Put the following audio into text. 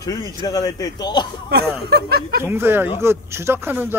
조용히 지나가다 했더니 또. 야, 종세야, 이거 주작하는 줄.